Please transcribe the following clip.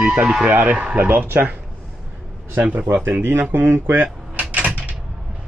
Di creare la doccia, sempre con la tendina comunque.